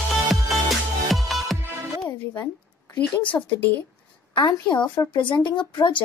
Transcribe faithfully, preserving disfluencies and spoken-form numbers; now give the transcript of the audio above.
Hello everyone, greetings of the day. I'm here for presenting a project.